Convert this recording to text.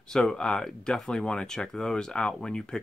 So definitely want to check those out when you pick